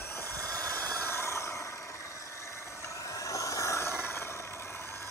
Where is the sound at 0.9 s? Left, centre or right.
Left.